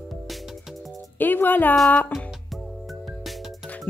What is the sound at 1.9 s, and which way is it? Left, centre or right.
Music, left.